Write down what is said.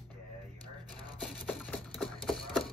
Yeah, you hurt now.